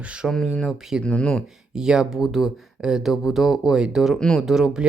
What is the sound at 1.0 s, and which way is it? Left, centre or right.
Speech, left.